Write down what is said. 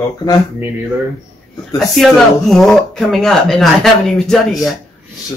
Coconut. Me neither. I feel the coming up, and I haven't even done it yet.